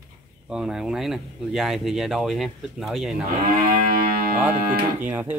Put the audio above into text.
Con này con nấy nè, dài thì dài đôi ha, tích nở dài nở. Đó thì cô chú chị nào thấy.